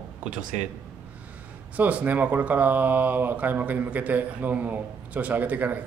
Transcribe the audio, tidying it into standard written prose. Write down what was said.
女性。そうですね、これからは開幕に向けてどんどん調子を上げていかなきゃ。